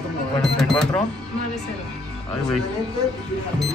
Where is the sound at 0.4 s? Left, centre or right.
Centre.